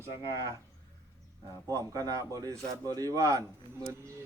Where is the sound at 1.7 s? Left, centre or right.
Right.